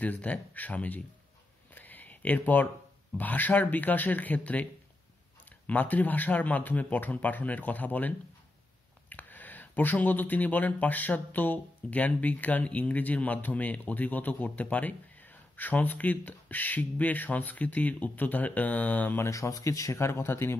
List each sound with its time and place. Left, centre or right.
0.0 s speech: left
1.7 s a sound: left
3.2 s speech: left
5.7 s speech: left
9.1 s speech: left
19.2 s speech: left